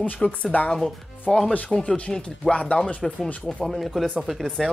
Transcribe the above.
Que oxidavam, formas com que eu tinha que guardar meus perfumes conforme a minha coleção foi crescendo.